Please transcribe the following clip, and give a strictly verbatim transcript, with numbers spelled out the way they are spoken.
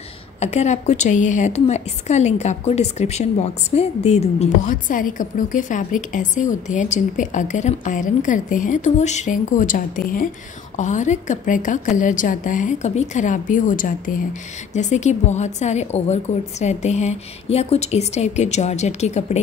अगर आपको चाहिए है तो मैं इसका लिंक आपको डिस्क्रिप्शन बॉक्स में दे दूँगी। बहुत सारे कपड़ों के फैब्रिक ऐसे होते हैं जिन पे अगर हम आयरन करते हैं तो वो श्रिंक हो जाते हैं और कपड़े का कलर जाता है, कभी ख़राब भी हो जाते हैं। जैसे कि बहुत सारे ओवरकोट्स रहते हैं या कुछ इस टाइप के जॉर्जेट के कपड़े।